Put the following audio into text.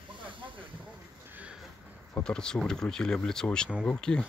По торцу прикрутили облицовочные уголки.